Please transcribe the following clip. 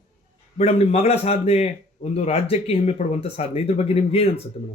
Madam, ನಿಮ್ಮ ಮಗಳ ಸಾಧನೆ ಒಂದು ರಾಜ್ಯಕ್ಕೆ ಹೆಮ್ಮೆ ಪಡುವಂಥ ಸಾಧನೆ. ಇದ್ರ ಬಗ್ಗೆ ನಿಮ್ಗೆ ಏನು ಅನ್ಸುತ್ತೆ ಮೇಡಮ್?